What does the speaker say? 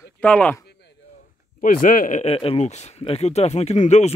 Tá lá. Pois é, Lucas. É que o telefone aqui não deu.